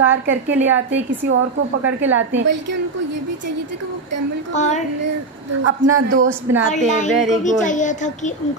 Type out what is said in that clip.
करके ले आते, किसी और को पकड़ के लाते हैं। बल्कि उनको ये भी चाहिए था कि वो कैमल को भी अपना दोस्त बनाते हैं। Very good. चाहिए था कि उनको।